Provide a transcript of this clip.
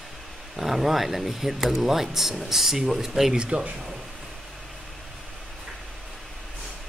Alright, let me hit the lights and let's see what this baby's got, shall we?